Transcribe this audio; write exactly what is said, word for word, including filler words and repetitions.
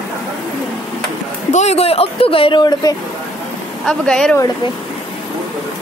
गए गए, अब तो गए रोड पे, अब गए रोड पे।